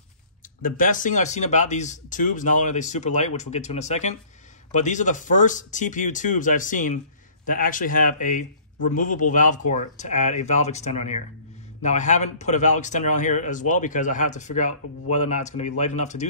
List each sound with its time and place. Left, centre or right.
0.6 s speech: left